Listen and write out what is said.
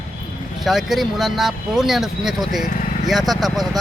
शाळकरी मुलांना पळून नेत होते याचा तपास आता.